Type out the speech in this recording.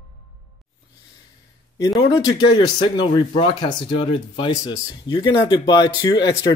In order to get your signal rebroadcasted to other devices, you're gonna have to buy two extra